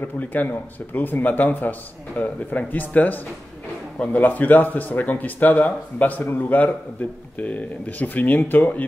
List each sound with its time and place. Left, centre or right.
0.0 s speech: left